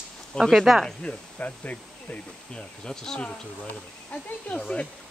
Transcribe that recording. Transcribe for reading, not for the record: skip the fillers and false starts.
Okay, Oh, this one that. right here. That big baby. Yeah, because that's a cedar to the right of it. I think you'll see it.